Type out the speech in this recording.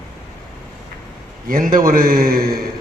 எந்த ஒரு